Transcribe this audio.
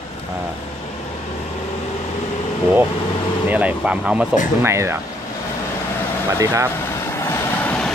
โห นี่อะไรฟาร์มเฮาส์มาส่งข้างในเหรอ สวัสดีครับ